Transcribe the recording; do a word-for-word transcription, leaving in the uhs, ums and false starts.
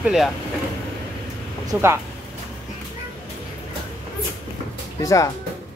Mobil ya? Suka? Bisa?